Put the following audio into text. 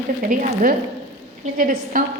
தெரியாது. கிழிஞ்ச ட்ரெஸ் தான்.